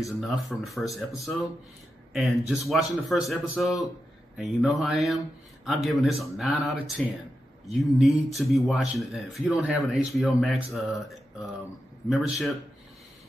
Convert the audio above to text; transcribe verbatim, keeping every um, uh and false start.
Enough from the first episode. And just watching the first episode, and you know how I am, I'm giving this a nine out of ten. You need to be watching it. And if you don't have an H B O Max uh, um, membership,